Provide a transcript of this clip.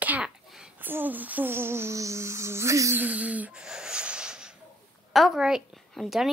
Cat. Alright, I'm done.